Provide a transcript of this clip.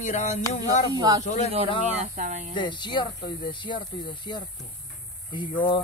Miraba ni un árbol, solo miraba desierto y desierto y desierto. Y yo.